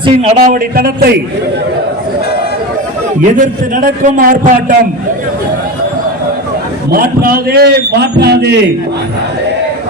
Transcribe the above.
அரசின் அடாவடித்தனத்தை எதிர்த்து நடக்கும் ஆர்ப்பாட்டம். மாற்றாதே, மாற்றாதே.